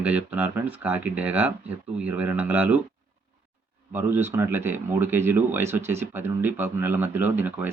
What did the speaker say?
చెప్తున్నారు ఫ్రెండ్స్. కాకి డేగ, ఎత్తు 22 అంగుళాలు, బరువు చూసుకున్నట్లయితే 3 కేజీలు, వయసు వచ్చేసి 10 నుండి 11 నెలల మధ్యలో దీని యొక్క వయసు.